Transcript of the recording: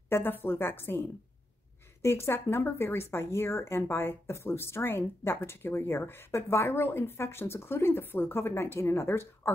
than the flu vaccine. The exact number varies by year and by the flu strain that particular year, but viral infections, including the flu, COVID-19, and others, are